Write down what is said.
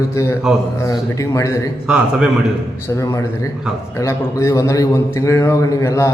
ಜೊತೆ ಹೌದು. ಮೀಟಿಂಗ್ ಮಾಡಿದಿರಿ? ಹಾಂ, ಸಭೆ ಮಾಡಿದ್ರು. ಸಭೆ ಮಾಡಿದಿರಿ. ಹೌದು. ಎಲ್ಲ ಕೊಡ್ಕೊ ಇದು ಅಂದ್ರೆ ಈ ಒಂದು ತಿಂಗಳಿನೊಳಗೆ ನೀವೆಲ್ಲ.